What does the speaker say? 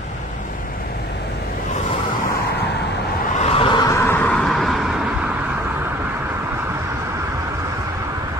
(no speech)